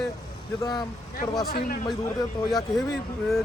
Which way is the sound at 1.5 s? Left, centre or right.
Left.